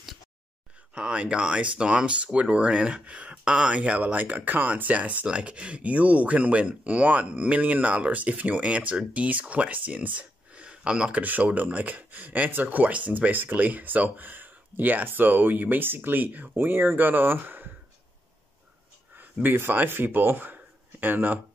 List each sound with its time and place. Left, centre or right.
0.9 s speech: centre; by 17.6 s right
19.4 s speech: right